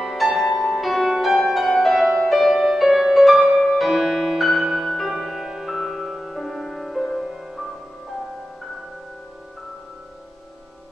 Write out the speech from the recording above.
(no speech)